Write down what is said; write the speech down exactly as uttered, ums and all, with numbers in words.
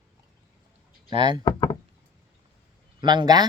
Nan? Mangga?